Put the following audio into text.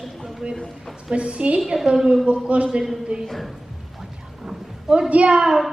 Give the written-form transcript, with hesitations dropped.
Провин. Спасіння дарує Бог кожній людині. Подяка.